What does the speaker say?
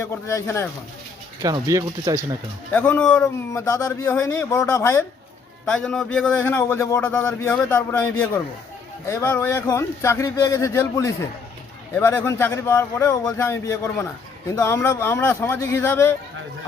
করতে চাইছে না এখন। কেন বিয়ে করতে চাইছে না কেন? এখন ওর দাদার বিয়ে হয়নি, বড়টা ভাইয়ের, তাই জন্য ও বিয়ে করতে চাইছে না। ও বলছে বড়টা দাদার বিয়ে হবে, তারপরে আমি বিয়ে করব। এবার ও এখন চাকরি পেয়ে গেছে জেল পুলিশে। এবার এখন চাকরি পাওয়ার পরে ও বলছে আমি বিয়ে করব না। কিন্তু আমরা সামাজিক হিসাবে।